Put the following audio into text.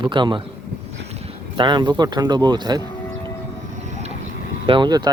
ભૂકામાં ધાણાનો ભૂકો ઠંડો બહુ થાય. હું જો.